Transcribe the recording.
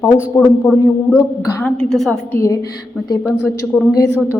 पाऊस पडून पडून एवढं घाण तिथं साचती आहे, मग ते पण स्वच्छ करून घ्यायचं होतं.